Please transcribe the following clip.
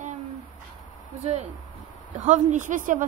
Also, hoffentlich wisst ihr, was.